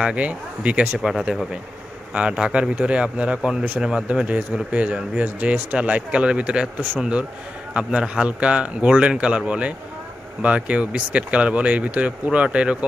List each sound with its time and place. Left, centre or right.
0.0 s speech: right
0.9 s speech: centre
2.1 s speech: centre